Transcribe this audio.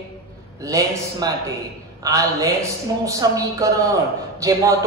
Lens માટે. આ લેન્સનું સમીકરણ જેમાં.